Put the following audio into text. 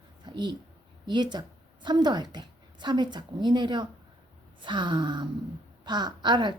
자, 2, 2의 짝, 3 더할 때 3의 짝꿍이 내려 3, 파, R 할